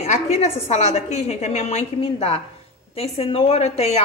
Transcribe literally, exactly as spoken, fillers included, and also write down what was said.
Aqui nessa salada aqui, gente, é minha mãe que me dá. Tem cenoura, tem